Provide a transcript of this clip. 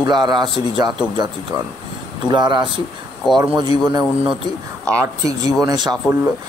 তুলা রাশির জাতক জাতিকাগণ, তুলা রাশি কর্মজীবনে উন্নতি, আর্থিক জীবনে সাফল্য।